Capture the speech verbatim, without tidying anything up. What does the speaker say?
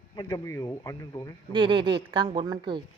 มันจะมีอยู่อันหนึงตรงนี้ เด็ดเด็ดเด็ดข้างบนมันเคย